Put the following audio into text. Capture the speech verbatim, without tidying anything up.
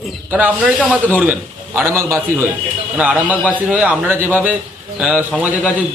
কারণ আপনারাই তো আমাকে ধরবেন আরামবাগবাসীর হয়ে, কারণ আরামবাগবাসীর হয়ে আপনারা যেভাবে আহ, সমাজের কাছে।